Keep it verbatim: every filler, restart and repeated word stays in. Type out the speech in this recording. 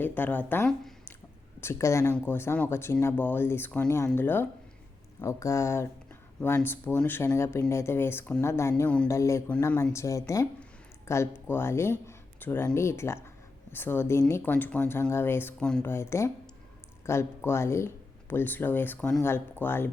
తర్వాత చిక్కదనం కోసం ఒక చిన్న బౌల్ తీసుకొని అందులో ఒక వన్ స్పూన్ శనగపిండి అయితే వేసుకున్న. దాన్ని ఉండలు లేకుండా మంచిగా అయితే కలుపుకోవాలి. చూడండి ఇట్లా. సో దీన్ని కొంచెం కొంచెంగా వేసుకుంటూ అయితే కలుపుకోవాలి. పులుసులో వేసుకొని కలుపుకోవాలి.